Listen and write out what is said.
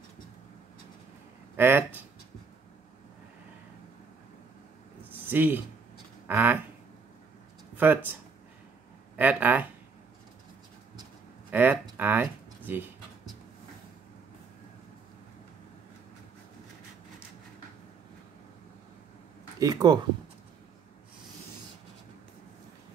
S G I first S I S I G equal.